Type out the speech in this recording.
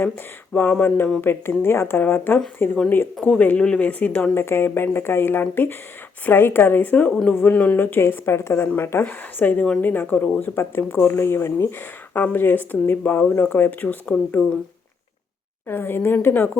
వామన్నము పెట్టింది. ఆ తర్వాత ఇదిగోండి ఎక్కువ వెల్లుల్లి వేసి దొండకాయ, బెండకాయ ఇలాంటి ఫ్రై కర్రీస్ నువ్వుల నూనెలో చేసి పెడుతుంది అనమాట. సో ఇదిగోండి నాకు రోజు పత్తిం కూరలు ఇవన్నీ అమ్మ చేస్తుంది, బాబుని ఒకవైపు చూసుకుంటూ. ఎందుకంటే నాకు.